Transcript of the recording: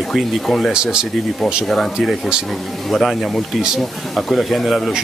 Quindi con l'SSD vi posso garantire che si guadagna moltissimo a quello che è nella velocità.